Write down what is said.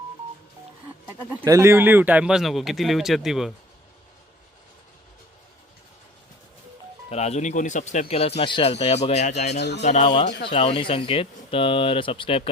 तर live live, timepass नको. किती लिवची आहेत ती बघ. तर अजूनही कोणी सबस्क्राईब केलंच नसाल तर या बघा, ह्या चॅनलचं नाव आहे श्रावणी संकेत, तर सबस्क्राईब.